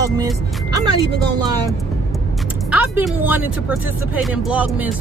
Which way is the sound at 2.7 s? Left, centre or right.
Centre.